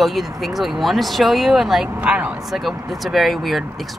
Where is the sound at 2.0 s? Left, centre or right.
Centre.